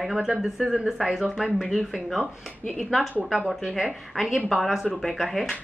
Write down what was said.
मतलब this is in the size of my middle finger. ये इतना छोटा बॉटल है एंड ये 1200 रुपए का है।